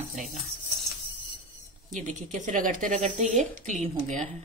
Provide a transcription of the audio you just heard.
पड़ेगा। ये देखिए कैसे रगड़ते रगड़ते ये क्लीन हो गया है।